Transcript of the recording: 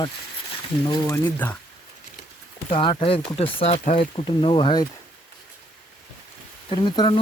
8, 9 आणि 10. कुठं 8 आहेत, कुठं 7 आहेत, कुठं 9 आहेत. तर मित्रांनो.